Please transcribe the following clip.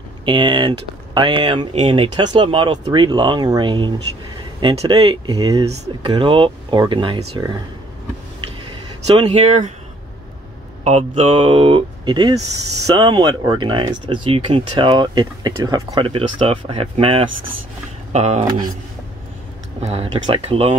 And I am in a Tesla Model 3 long range. And today is a good old organizer. So in here, although it is somewhat organized, as you can tell, I do have quite a bit of stuff. I have masks, it looks like cologne.